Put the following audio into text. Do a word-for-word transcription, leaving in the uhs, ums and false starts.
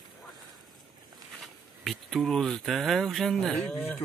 Bitta urg'izda o'shanda.